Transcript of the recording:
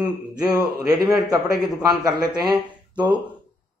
जो रेडीमेड कपड़े की दुकान कर लेते हैं तो।